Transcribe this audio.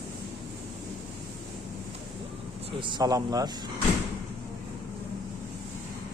Salamlar.